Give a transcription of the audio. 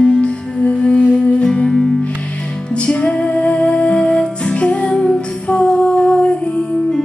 Twym, dzieckiem Twoim.